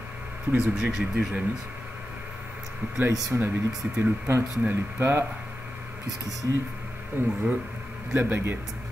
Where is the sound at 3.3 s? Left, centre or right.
Right.